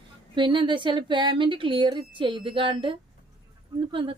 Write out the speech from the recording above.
പിന്നെ എന്താ വെച്ചാൽ പേയ്മെന്റ് ക്ലിയർ ചെയ്ത് കാണ്ട് ഇന്നിപ്പോൾ എന്താ.